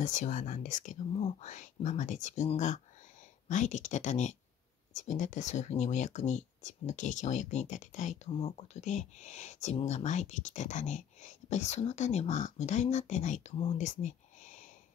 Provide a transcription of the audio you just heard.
私はなんですけども、今まで自分がまいてきた種、自分だったらそういうふうに自分の経験をお役に立てたいと思うことで、自分がまいてきた種、やっぱりその種は無駄になってないと思うんですね。